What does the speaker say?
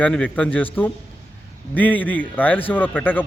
వ్యక్తం చేస్తూ ఇది రాయలసీమలో.